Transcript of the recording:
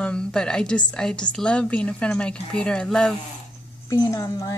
But I just love being in front of my computer. I love being online.